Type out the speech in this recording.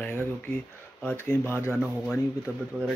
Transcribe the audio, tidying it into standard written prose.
रहेगा, क्योंकि आज कहीं बाहर जाना होगा नहीं, क्योंकि तबीयत वगैरह।